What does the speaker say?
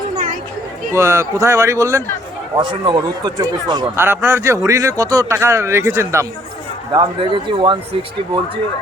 কোথায় বাড়ি বললেন? অশোকনগর, উত্তর 24 পরগনা। আর আপনার যে হরিণের কত টাকা রেখেছেন দাম? দাম দেখেছি 160 বলছি।